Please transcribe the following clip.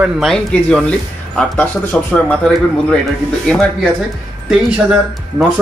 9 KG only. আর তার সাথে সবসময় মাথায় রাখবেন বন্ধুরা, এটার কিন্তু এমআরপি আছে 23,900।